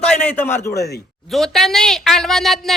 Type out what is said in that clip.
નહીં તમારા જોડેથી. જોતા નહીં, આલવાના જ.